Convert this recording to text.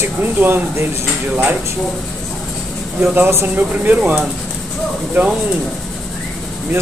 Segundo ano deles de Indy Light e eu estava sendo meu primeiro ano. Então,